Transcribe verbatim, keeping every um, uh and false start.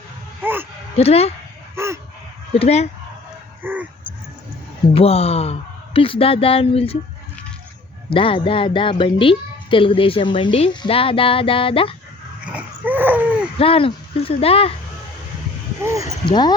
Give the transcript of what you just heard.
ఎటువే ఎటువే బా పిలుచు, దా దా అని పిలుచు. దా దా దా బండి, తెలుగుదేశం బండి, దా దా దా దా రాను పిలుచు, దా దా.